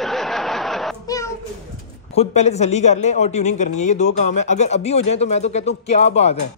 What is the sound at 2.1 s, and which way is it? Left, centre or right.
Speech, centre.